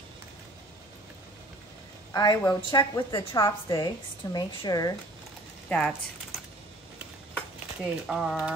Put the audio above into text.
I will check with the chopsticks to make sure that they are.